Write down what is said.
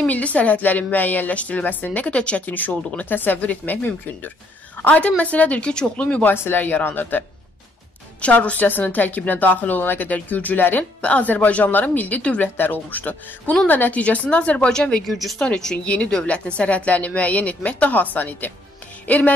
Milli sərhədlərin müəyyənləşdirilməsinin nə qədər çətin iş olduğunu təsəvvür etmək mümkündür. Aydın məsələdir ki, çoxlu mübahisələr yaranırdı. Çar Rusiyasının tərkibinə daxil olana qədər gürcülərin və azərbaycanların milli dövlətləri olmuşdu. Bunun da nəticəsində Azərbaycan və Gürcüstan üçün yeni dövlətin sərhədlərini müəyyən etmək daha asan idi. Erməni